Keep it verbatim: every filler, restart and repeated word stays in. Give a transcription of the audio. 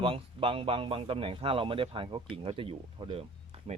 บางบางบางบางตำแหน่งถ้าเราไม่ได้พันเขากิ่งเขาจะอยู่เท่าเดิมไม่